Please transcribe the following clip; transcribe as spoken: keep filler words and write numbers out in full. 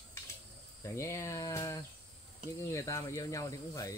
Chẳng nhẽ những người ta mà yêu nhau thì cũng phải.